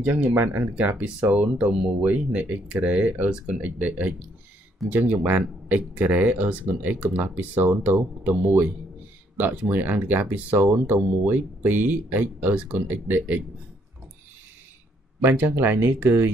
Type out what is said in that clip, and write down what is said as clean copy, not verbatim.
អញ្ចឹងខ្ញុំបានអង់តិក្រាលពី0ទៅ1នៃ x ការ៉េ e ស្គុណ x dx។ អញ្ចឹងខ្ញុំបាន x ការ៉េ e ស្គុណ x កំណត់ពី0ទៅ1 ដកជាមួយនឹងអង់តិក្រាលពី0ទៅ1 2x e ស្គុណ x dx។ បាទអញ្ចឹងកន្លែងនេះគឺ